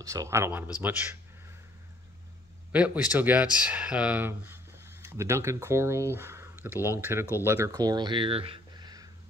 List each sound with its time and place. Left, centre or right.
0.0 s speech: centre
2.7 s speech: centre